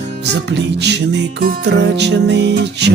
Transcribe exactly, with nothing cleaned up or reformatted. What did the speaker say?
В заплічнику втрачений час.